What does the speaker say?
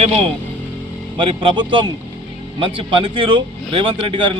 మేము మరి ప్రభుత్వం మంచి పనితీరు, రేవంత్ రెడ్డి గారి.